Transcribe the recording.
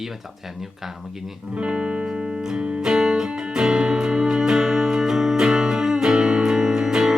มาจับแทนนิ้วกลางเมื่อกี้นี้